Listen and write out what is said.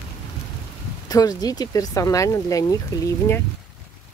То ждите персонально для них ливня.